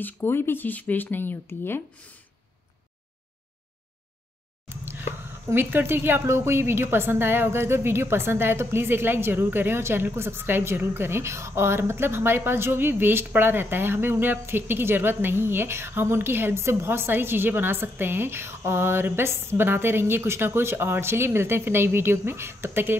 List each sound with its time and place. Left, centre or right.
0.0 s speech: left
5.5 s a woman's voice: right